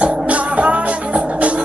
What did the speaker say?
My heart.